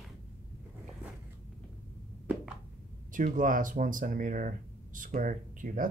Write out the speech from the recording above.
Two glass 1 centimeter square cuvettes.